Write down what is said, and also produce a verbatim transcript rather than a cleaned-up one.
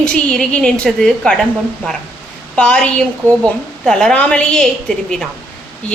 இறுகி நின்றது கடம்பன் மரம். பாரியும் கோபம் தளராமலேயே திரும்பினான்.